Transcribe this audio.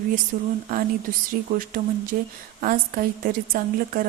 विसरून. आणि दुसरी गोष्ट म्हणजे आज काहीतरी चांगलं करा.